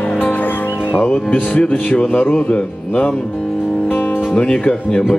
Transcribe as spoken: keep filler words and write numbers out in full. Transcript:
А вот без следующего народа нам, ну, никак не обойтись.